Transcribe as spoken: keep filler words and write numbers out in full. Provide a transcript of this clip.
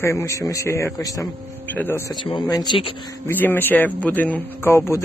Okej, musimy się jakoś tam przedostać. Momencik. Widzimy się w budynku, koło budynku.